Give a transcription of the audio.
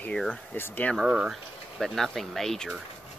Here, it's dimmer, but nothing major.